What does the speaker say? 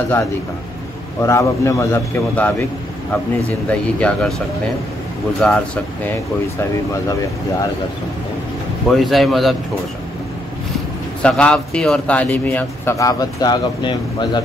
आज़ादी का, और आप अपने मज़हब के मुताबिक अपनी ज़िंदगी क्या कर सकते हैं, गुजार सकते हैं, कोई सा भी मज़हब इख्तियार कर सकते हैं, कोई सा भी मज़हब छोड़ सकते हैं। सकाफ़ती और तालीमी हक, सकाफ़त का हक अपने मज़हब।